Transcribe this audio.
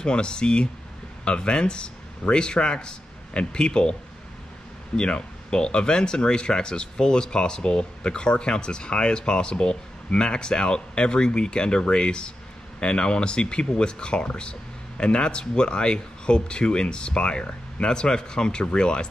Want to see events, racetracks, and people, you know, well, events and racetracks as full as possible, the car counts as high as possible, maxed out every weekend a race, and I want to see people with cars. And that's what I hope to inspire. And that's what I've come to realize.